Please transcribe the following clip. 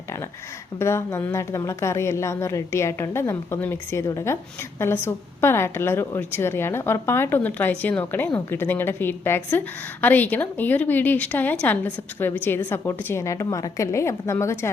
അപ്പോൾ ഇതാ നന്നായിട്ട് നമ്മളെ കറിയെല്ലാം ഒന്ന് റെഡി ആയിട്ടുണ്ട്. നമുക്കൊന്ന് മിക്സ് ചെയ്ത് കൊടുക്കാം. നല്ല സൂപ്പറായിട്ടുള്ളൊരു ഒഴിച്ചു കറിയാണ്. ഉറപ്പായിട്ടൊന്ന് ട്രൈ ചെയ്ത് നോക്കണേ. നോക്കിയിട്ട് നിങ്ങളുടെ ഫീഡ്ബാക്ക്സ് അറിയിക്കണം. ഈ ഒരു വീഡിയോ ഇഷ്ടമായാൽ ചാനൽ സബ്സ്ക്രൈബ് ചെയ്ത് സപ്പോർട്ട് ചെയ്യാനായിട്ട് മറക്കല്ലേ. അപ്പം നമുക്ക്